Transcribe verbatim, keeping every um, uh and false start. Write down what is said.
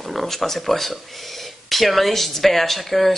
Non, je pensais pas à ça. Puis à un moment donné, j'ai dit, ben à chacun.